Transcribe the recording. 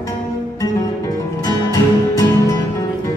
(no speech)